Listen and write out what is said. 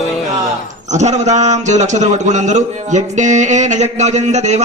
అథర్వతాం చేతులు అక్షతలు పట్టుకుని అందరూ యజ్ఞేన యజ్ఞజంద దేవ.